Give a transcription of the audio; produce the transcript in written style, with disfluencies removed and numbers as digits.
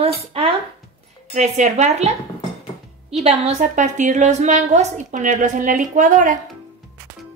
Vamos a reservarla y vamos a partir los mangos y ponerlos en la licuadora.